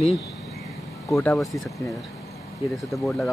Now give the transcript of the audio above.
कोटा बस्ती शक्तिनगर, ये देख सकते हो बोर्ड लगा।